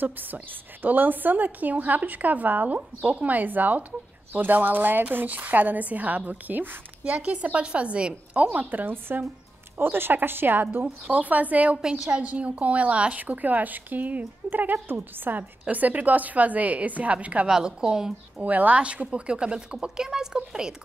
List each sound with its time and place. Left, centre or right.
0.0 s a woman's voice: right
7.1 s a woman's voice: right
8.6 s a woman's voice: right
11.1 s a woman's voice: right
17.5 s a woman's voice: centre
18.4 s a woman's voice: right; by 20.7 s centre